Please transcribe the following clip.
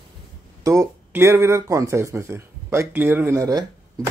तो clear winner कौन सा है इसमें से? भाई क्लियर विनर है।